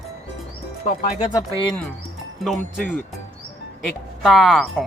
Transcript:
ต่อไปก็จะเป็น นมจืด เอ็กตาของ